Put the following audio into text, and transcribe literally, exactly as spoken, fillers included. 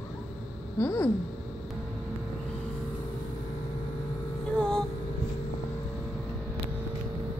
Mm. Hello.